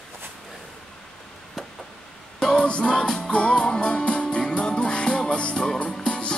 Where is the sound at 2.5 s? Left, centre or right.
Left.